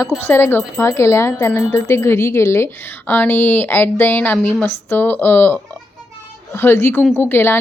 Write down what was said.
खूप साऱ्या गप्पा केल्या. त्यानंतर ते घरी गेले आणि at the end आम्ही मस्त हळदी कुंकू केला.